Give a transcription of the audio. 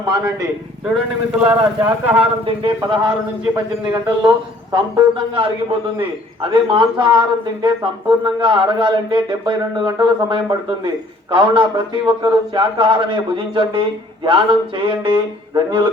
మానండి. చూడండి మిత్రులారా, శాకాహారం తింటే 16 నుంచి 18 గంటల్లో సంపూర్ణంగా అరిగిపోతుంది. అదే మాంసాహారం తింటే సంపూర్ణంగా అరగాలంటే 72 గంటల సమయం పడుతుంది. కావున ప్రతి ఒక్కరూ శాకాహారమే భుజించండి, ధ్యానం చేయండి, ధన్యులు.